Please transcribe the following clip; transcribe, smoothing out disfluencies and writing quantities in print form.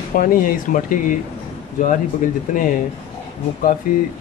पानी है इस मटके की जो आरी बगल जितने हैं वो काफ़ी।